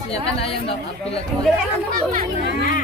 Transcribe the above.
Ya kan ayang dong.